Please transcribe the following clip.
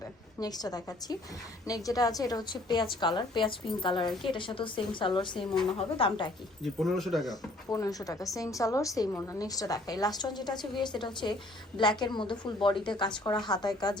নেক্সটটা দেখাচ্ছি। নেক্সট যেটা আছে এটা হচ্ছে পেঁয়াজ কালার, পেঁয়াজ পিঙ্ক কালার আর কি। এটার সাথেও সেম সালোয়ার সেম ওড়না হবে। দামটা কি? জি, 1500 টাকা। 1500 টাকা, সেম সালোয়ার সেম ওড়না। নেক্সটটা দেখাই। লাস্ট ওয়ান যেটা আছে ভিউয়ার্স, এটা হচ্ছে ব্ল্যাকের মধ্যে ফুল বডিতে কাজ করা, হাতায় কাজ।